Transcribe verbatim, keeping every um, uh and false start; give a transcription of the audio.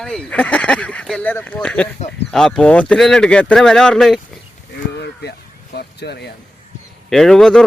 ആ പോത്തിനെല്ലാം എടുക്ക. എത്ര വില പറഞ്ഞ്? എഴുപത് റുപ്യ, കുറച്ച് പറയാം. എഴുപത്.